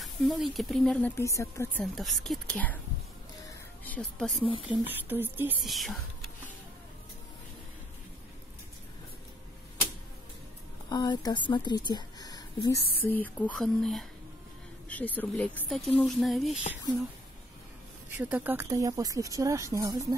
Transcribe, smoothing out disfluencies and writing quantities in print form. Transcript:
Но видите, примерно 50% скидки. Сейчас посмотрим, что здесь еще. А это, смотрите, весы кухонные. 6 рублей. Кстати, нужная вещь, но что-то как-то я после вчерашнего, вы знаете.